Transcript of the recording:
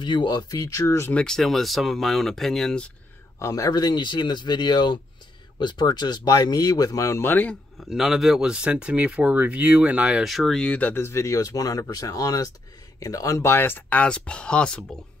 View of features mixed in with some of my own opinions. Everything you see in this video was purchased by me with my own money. None of it was sent to me for review, and I assure you that this video is 100% honest and unbiased as possible.